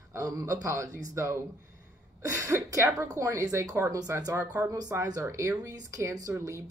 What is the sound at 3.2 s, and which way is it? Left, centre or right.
A man's voice, right.